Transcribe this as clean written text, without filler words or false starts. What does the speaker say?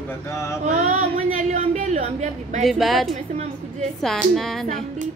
Oh, mwenye aliwaambia vibaya. Vibaya. Tulikuwa tumesema mkuje Saa 8. Saa 2.